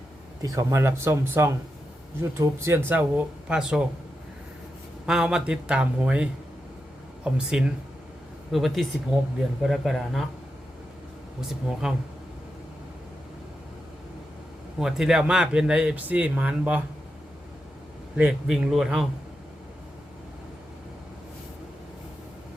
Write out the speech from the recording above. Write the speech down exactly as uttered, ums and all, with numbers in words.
ที่เขามารับส้มซ่อง YouTube เซียนเศร้าพาโชค มาเอามาติดตามหวย ออมสิน เมื่อวันที่ สิบหก เดือนกรกฎาคมเนาะ โอ้สิบหกเฮา งวดที่แล้วมาเป็นได FC หมานบ่ เลขวิ่งรวดเฮา